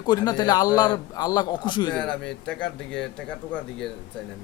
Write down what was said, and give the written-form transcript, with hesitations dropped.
করি না, তাহলে আল্লাহ অখুশি হয়ে যাবে। আমি টাকার দিকে, টাকা টুকার দিকে চাই না।